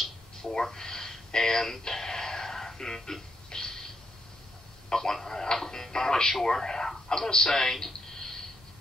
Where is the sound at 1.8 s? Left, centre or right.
Centre.